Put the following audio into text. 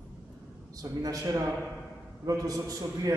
So mina shera loto zoksobia.